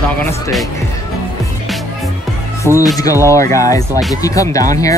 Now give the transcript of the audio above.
Dog on a stick. Foods galore, guys. Like, if you come down here,